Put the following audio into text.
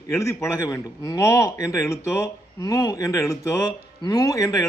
எழுதி பழக வேண்டும். ஙோ என்ற எழுத்தோ, ஙு என்ற எழுத்தோ, ஞூ என்ற.